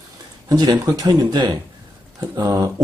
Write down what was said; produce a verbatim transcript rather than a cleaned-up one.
현재 램프가 켜 있는데 어,